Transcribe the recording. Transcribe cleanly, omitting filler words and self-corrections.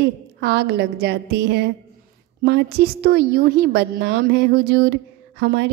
आग लग जाती है। माचिस तो यूं ही बदनाम है हुजूर। हमारे।